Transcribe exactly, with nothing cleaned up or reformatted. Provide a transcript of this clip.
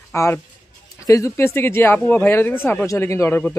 আর Facebook page থেকে যে আপু বা ভাইয়ারা দেখতেছেন, আপনারা চাইলে কিন্তু অর্ডার করতে।